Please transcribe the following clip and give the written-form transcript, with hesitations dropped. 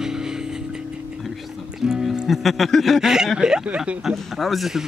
That was just a